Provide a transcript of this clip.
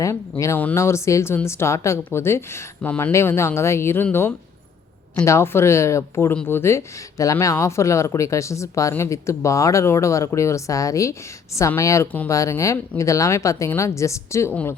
ஏன்னா 1 hour sales வந்து start ஆக போகுது. நம்ம மண்டே வந்து அங்கே தான் இருந்தோம். இந்த ஆஃபர் போடும்போது இதெல்லாமே ஆஃபரில் வரக்கூடிய கலெக்ஷன்ஸ் பாருங்கள். வித்து பார்டரோடு வரக்கூடிய ஒரு சாரீ செமையாக இருக்கும் பாருங்கள். இதெல்லாமே பார்த்தீங்கன்னா ஜஸ்ட்டு உங்களுக்கு.